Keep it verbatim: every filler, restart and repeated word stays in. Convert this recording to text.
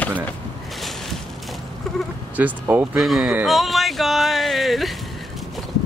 Open it. Just open it. Oh my god.